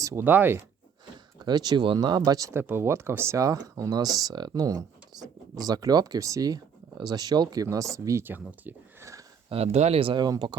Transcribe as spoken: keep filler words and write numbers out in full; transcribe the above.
Ударі. Коротше, вона, бачите, проводка вся у нас, е, ну, закльопки всі, защёлки у нас витягнуті. Е, Далі зараз я вам покажу.